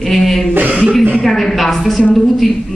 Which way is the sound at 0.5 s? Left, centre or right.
Right.